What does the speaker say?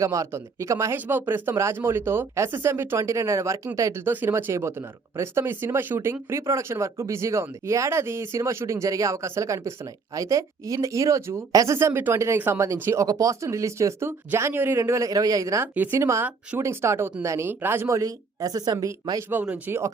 మారుతుంది. ఇక మహేష్ బాబు ప్రస్తుతం రాజమౌళితో SSMB 29 అనే వర్కింగ్ టైటిల్ తో సినిమా చేయబోతున్నారు. ప్రస్తుతం ఈ cinema shooting pre production work బిజీగా ఉంది. ఈ ఏడాది ఈ సినిమా షూటింగ్ జరిగే అవకాశాలు కనిపిస్తున్నాయి. అయితే ఈ రోజు SSMB 29 కి సంబంధించి ఒక పోస్టర్ రిలీజ్ చేస్తూ జనవరి 2025న ఈ cinema shooting start అవుతుందని రాజమౌళి, SSMB, Mahesh Babu నుంచి ఒక